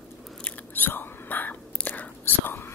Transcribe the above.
Zoma, Zoma.